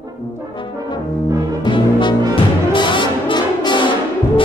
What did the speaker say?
(no speech)